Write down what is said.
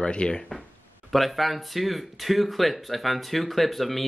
Right here. But I found two clips. I found two clips of me